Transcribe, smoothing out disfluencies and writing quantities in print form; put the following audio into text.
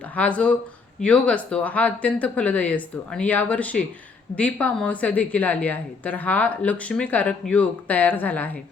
हा जो योग असतो हा अत्यंत फलदायी असतो आणि यावर्षी दीप अमावस्या देखील आली आहे, तर हा लक्ष्मीकारक योग तयार झाला आहे.